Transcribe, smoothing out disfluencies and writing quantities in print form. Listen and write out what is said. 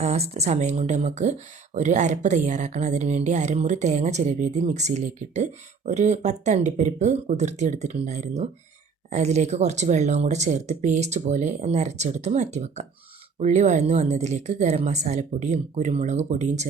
ആ സമയം കൊണ്ട് നമുക്ക് ഒരു അരപ്പ് തയ്യാറാക്കണം. അതിനുവേണ്ടി അരമുറി തേങ്ങ ചിരവിയത് മിക്സിയിലേക്കിട്ട് ഒരു 10 അണ്ടിപ്പരിപ്പ് കുതിർത്തിയെടുത്തിട്ടുണ്ടായിരുന്നു. അതിലേക്ക് കുറച്ച് വെള്ളവും കൂടെ ചേർത്ത് പേസ്റ്റ് പോലെ ഒന്ന് അരച്ചെടുത്ത് മാറ്റി വെക്കാം. ഉള്ളി വഴന്ന് വന്നതിലേക്ക് ഗരം മസാലപ്പൊടിയും കുരുമുളക് പൊടിയും.